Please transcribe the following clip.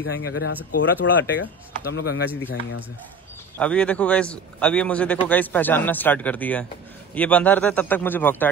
दिखाएंगे। अगर यहाँ से कोहरा थोड़ा हटेगा तो हम लोग गंगा जी दिखाएंगे यहाँ से। अब ये देखो गाइस, अब ये मुझे देखो गाइस पहचानना स्टार्ट कर दिया है। ये बंधा रहता है तब तक मुझे भौंकता है।